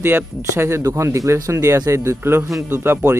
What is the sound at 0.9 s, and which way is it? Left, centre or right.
Speech, right.